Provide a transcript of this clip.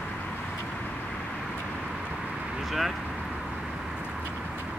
Лежать.